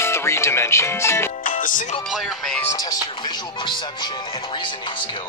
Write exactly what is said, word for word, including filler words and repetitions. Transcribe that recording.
Three dimensions. The single player maze tests your visual perception and reasoning skills.